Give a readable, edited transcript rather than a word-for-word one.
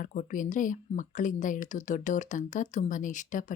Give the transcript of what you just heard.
ಮಾಡಿಕೊಟ್ವಿ ಅಂದರೆ ಮಕ್ಕಳಿಂದ ಹಿಡಿದು ದೊಡ್ಡವ್ರ ತನಕ ತುಂಬಾ ಇಷ್ಟಪಟ್ಟು.